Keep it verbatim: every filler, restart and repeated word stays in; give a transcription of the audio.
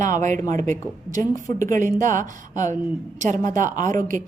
Avoid ಮಾಡಬೇಕು. Junk ಫುಡ್ಗಳಿಂದ ಚರ್ಮದ ಆರೋಗ್ಯಕ್ಕೆ.